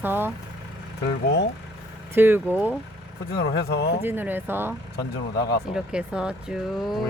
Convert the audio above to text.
들고 들고 후진으로 해서 후진으로 해서 전진으로 나가서 이렇게 해서 쭉.